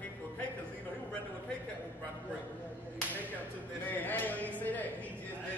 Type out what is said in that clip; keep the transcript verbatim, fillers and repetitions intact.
K, K, cause you know he was right there when K-Cap was about to break. Yeah, yeah, yeah. And K-Cap took that shit. Man, I ain't even say that. He just